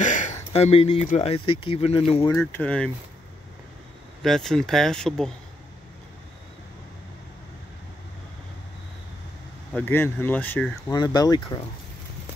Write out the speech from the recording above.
I mean, I think even in the wintertime, that's impassable. Again, unless you want a belly crawl.